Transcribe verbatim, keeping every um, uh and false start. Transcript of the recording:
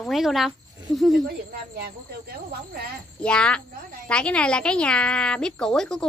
Nghe cô đâu? Có Việt Nam nhà cũng kêu kéo cái bóng ra. Dạ. Tại cái này là cái nhà bếp củi của cô.